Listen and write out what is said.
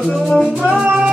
Do mar.